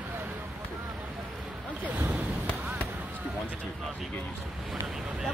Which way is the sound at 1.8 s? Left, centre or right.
Right.